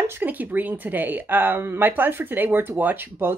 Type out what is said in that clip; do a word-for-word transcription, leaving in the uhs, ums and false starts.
I'm just gonna keep reading today. Um, my plans for today were to watch both.